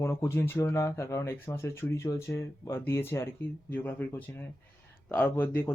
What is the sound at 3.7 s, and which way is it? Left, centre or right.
Speech, left.